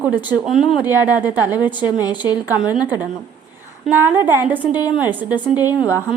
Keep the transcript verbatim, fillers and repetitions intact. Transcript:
കുടിച്ച് ഒന്നും ഉരിയാടാതെ തലവെച്ച് മേശയിൽ കമിഴ്ന്നു കിടന്നു. നാളെ ഡാൻഡസിന്റെയും മെഴ്സിഡസിന്റെയും വിവാഹം.